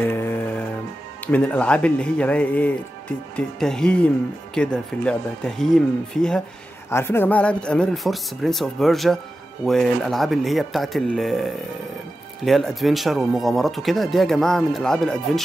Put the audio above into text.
من الالعاب اللي هي بقى إيه، تهيم كده في اللعبة، تهيم فيها. عارفين يا جماعة لعبه أمير الفرس Prince of Persia، والالعاب اللي هي بتاعت اللي هي ال adventure والمغامرات وكده، دي يا جماعة من العاب ال adventure.